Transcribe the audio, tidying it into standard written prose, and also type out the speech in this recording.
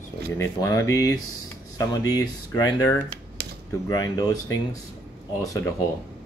So you need one of these, some of these grinder to grind those things, also the hole.